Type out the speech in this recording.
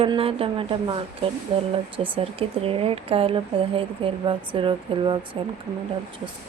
చెన్నై టమాటా market ధరలు వచ్చేసరికి 3 rate కాయలు 15 కేజీల బాక్స్, 20 కేజీల బాక్స్ వెనక చూసుకో.